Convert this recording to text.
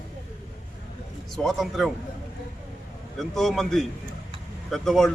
స్వాతంత్ర్యం ఎంతోమంది పెద్దవాళ్ళు.